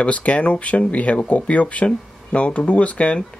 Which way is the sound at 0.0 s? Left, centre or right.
Left.